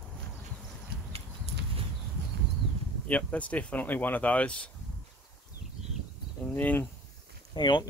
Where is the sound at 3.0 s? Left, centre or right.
Centre.